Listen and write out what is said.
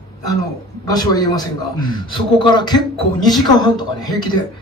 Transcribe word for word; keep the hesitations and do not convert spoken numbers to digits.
あの場所は言えませんが、うん、そこから結構にじかんはんとかね、平気で。